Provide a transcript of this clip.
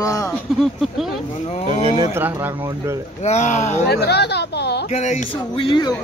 Ngono. Kene terah ra ngondol. Lah, Terus apa? Gara suwi.